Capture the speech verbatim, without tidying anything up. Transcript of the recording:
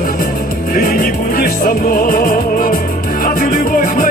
Ты не будешь со мной, а ты любовь моя.